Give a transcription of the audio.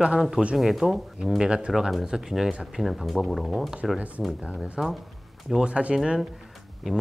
하는 도중에도 인매가 들어가면서 균형이 잡히는 방법으로 치료를 했습니다. 그래서 이 사진은